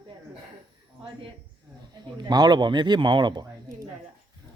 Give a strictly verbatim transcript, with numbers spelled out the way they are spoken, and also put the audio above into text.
เมาแล้วบ่แม่พี่เมาแล้วบ่ พิมพ์ไหนล่ะ